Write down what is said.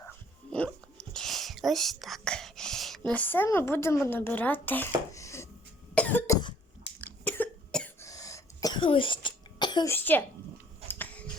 Ну, ось так. На все ми будемо набирати ще.